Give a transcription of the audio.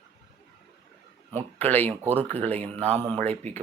முட்களையும் கொறுக்குகளையும் நாமும் முளைப்பிக்க.